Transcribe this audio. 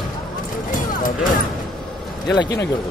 Έλα, εκείνο, Γιώργο.